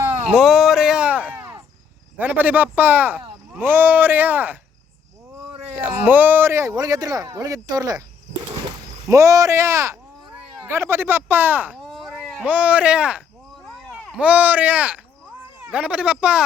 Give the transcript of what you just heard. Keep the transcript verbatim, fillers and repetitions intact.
ಮೋರ್ಯ ಗಣಪತಿ ಬಪ್ಪ ಮೋರ್ಯ ಮೋರ್ಯ. ಒಳಗೆ ಎದ್ರಲ್ಲ, ಒಳಗೆ ಎದ್ದು ತೋರ್ಲ. ಮೋರ್ಯ ಗಣಪತಿ ಬಪ್ಪ ಮೋರ್ಯ ಮೋರ್ಯ ಗಣಪತಿ ಬಪ್ಪ.